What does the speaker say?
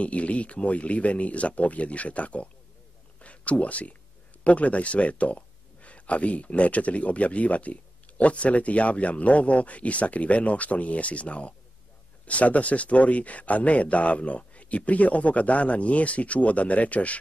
I lik moj liveni zapovjediše tako. Čuo si, pogledaj sve to. A vi nećete li objavljivati? Odsele ti javljam novo i sakriveno što nijesi znao. Sada se stvori, a ne davno, i prije ovoga dana nijesi čuo da ne rečeš.